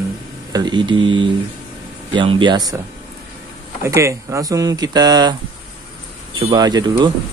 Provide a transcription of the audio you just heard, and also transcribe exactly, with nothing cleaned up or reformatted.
L E D yang biasa. Oke, langsung kita coba aja dulu.